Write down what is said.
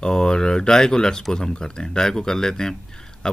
और डाई को let's suppose हम करते हैं, डाई को कर लेते हैं। अब।